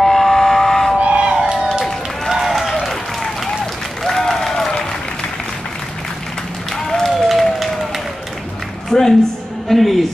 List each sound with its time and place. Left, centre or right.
0.0 s train: centre
1.0 s crowd: right
2.2 s run: centre
4.0 s applause: centre
6.9 s applause: centre
8.9 s music: centre
9.7 s music: centre